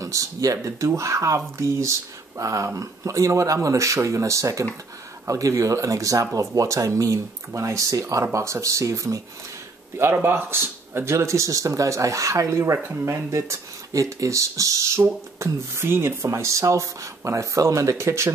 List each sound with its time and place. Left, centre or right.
0.0 s speech: right
9.9 s speech: right
12.7 s speech: right
15.3 s speech: right